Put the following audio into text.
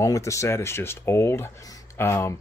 With the set, it's just old.